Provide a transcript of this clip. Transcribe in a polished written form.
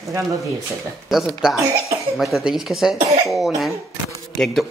We gaan dat hier zetten. Dat is het taart. Met dat dingetje zit gewoon, hè. Kijk, de